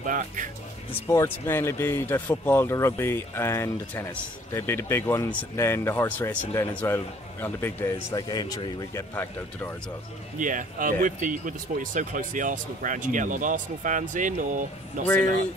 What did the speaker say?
Back. The sports mainly be the football, the rugby and the tennis. They'd be the big ones, and then the horse racing then as well on the big days, like Aintree, we'd get packed out the door as well. Yeah, with the sport, you're so close to the Arsenal ground, you get a lot of Arsenal fans in, or not so much?